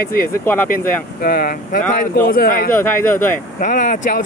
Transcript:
一只也是挂到变这样。对啊，它太过热，太热太热，对。然后呢，胶。